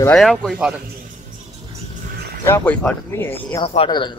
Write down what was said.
भाई यहाँ कोई फाटक नहीं है, यहाँ कोई फाटक नहीं है, यहाँ फाटक लग रहा।